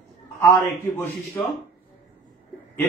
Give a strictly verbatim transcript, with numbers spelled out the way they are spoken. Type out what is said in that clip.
আর একটি বৈশিষ্ট্য।